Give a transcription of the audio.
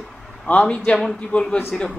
আমি যেমনটি বলবো সেরকম।